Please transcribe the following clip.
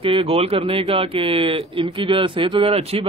कि गोल करने का कि इनकी जो है सेहत वगैरह अच्छी।